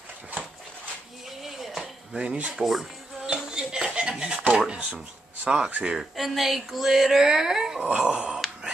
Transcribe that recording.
Yeah. Man, you sporting some socks here. And they glitter. Oh, man.